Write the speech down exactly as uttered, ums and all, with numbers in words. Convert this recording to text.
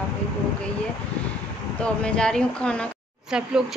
हो गई है। तो मैं जा रही हूँ खाना। सब लोग।